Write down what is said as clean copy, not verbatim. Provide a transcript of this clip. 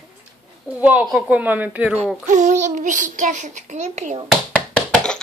Вау, какой маме пирог. Ну, я тебе сейчас откреплю.